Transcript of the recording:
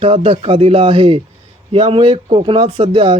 धक्का दिला आहे. यामुळे कोकणात सध्या.